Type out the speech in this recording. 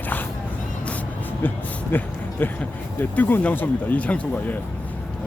네, 예, 뜨거운 장소입니다. 이 장소가, 예.